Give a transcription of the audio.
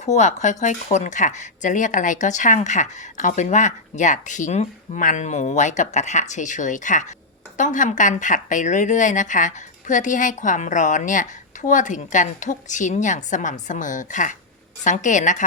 คั่วค่อยๆคนค่ะ จะเรียกอะไรก็ช่างค่ะ เอาเป็นว่าอย่าทิ้งมันหมูไว้กับกระทะเฉยๆค่ะ ต้องทำการผัดไปเรื่อยๆนะคะ เพื่อที่ให้ความร้อนเนี่ยทั่วถึงกันทุกชิ้นอย่างสม่ำเสมอค่ะ สังเกตนะคะ